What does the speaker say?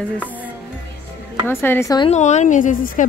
Nossa, eles são enormes, esses.